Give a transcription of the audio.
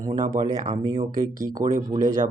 মোহনা বলে, আমি ওকে কি করে ভুলে যাব?